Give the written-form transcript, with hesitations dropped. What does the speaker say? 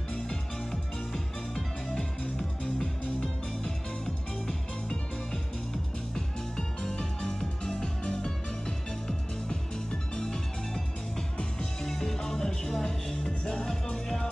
Gdy odeszłaś, zapomniałem.